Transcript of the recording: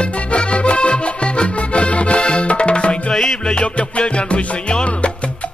Fue increíble, yo que fui el gran ruiseñor.